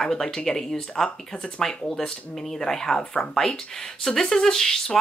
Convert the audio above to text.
I would like to get it used up because it's my oldest mini that I have from Bite. So this is a